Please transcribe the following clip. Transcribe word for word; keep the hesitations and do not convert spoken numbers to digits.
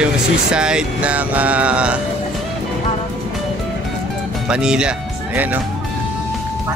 Yung seaside ng uh, Manila. Ayan, no?